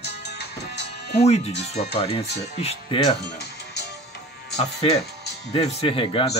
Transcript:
Cuide de sua aparência externa. A fé deve ser regada.